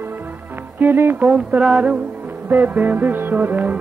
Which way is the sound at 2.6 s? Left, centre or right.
Right.